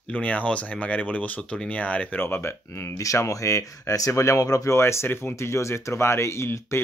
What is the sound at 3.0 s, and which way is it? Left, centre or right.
Speech, left.